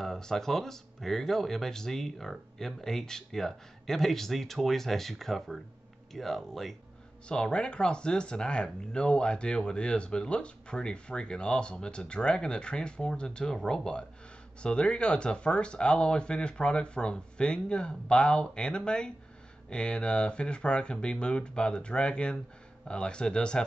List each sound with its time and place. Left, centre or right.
0.0 s speech: centre
7.2 s speech: left